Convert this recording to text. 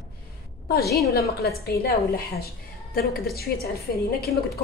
طاجين ولا مقلة ثقيلة ولا حاجة. دروك درت شوية تاع الفرينة كما قلت لكم.